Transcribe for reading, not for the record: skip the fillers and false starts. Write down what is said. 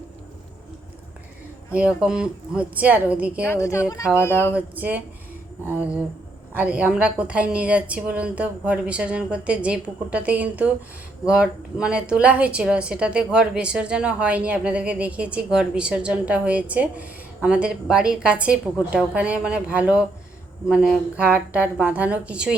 এরকম হচ্ছে। আর ওদিকে ওদের খাওয়া দাওয়া হচ্ছে। আর আর আমরা কোথায় নিয়ে যাচ্ছি বলুন তো ঘট বিসর্জন করতে? যে পুকুরটাতে কিন্তু ঘট মানে তোলা হয়েছিল সেটাতে ঘট বিসর্জনও হয়নি, আপনাদেরকে দেখিয়েছি ঘট বিসর্জনটা হয়েছে আমাদের বাড়ির কাছেই পুকুরটা। ওখানে মানে ভালো মানে ঘাট টাট বাঁধানো কিছুই।